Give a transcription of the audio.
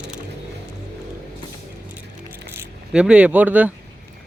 இது எப்படி போகிறது?